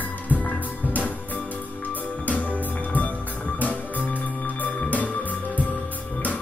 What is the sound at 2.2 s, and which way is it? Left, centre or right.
Music, left.